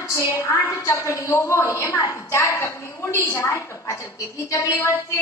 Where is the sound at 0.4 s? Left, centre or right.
Left.